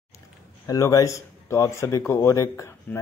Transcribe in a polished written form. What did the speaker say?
Hello guys, तो आप सभी को और एक।